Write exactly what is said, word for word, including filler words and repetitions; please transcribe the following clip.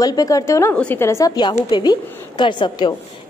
पे करते हो ना, उसी तरह से आप याहू पे भी कर सकते हो।